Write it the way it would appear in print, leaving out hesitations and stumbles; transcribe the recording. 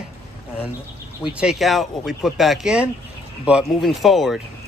And we take out what we put back in, but moving forward,